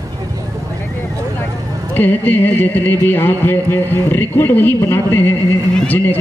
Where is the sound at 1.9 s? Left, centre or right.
Left.